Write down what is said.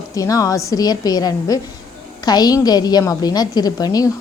பக்தினா ஆசிரியர் பேரன்பு. கைங்கரியம் அப்படின்னா திருப்பணி.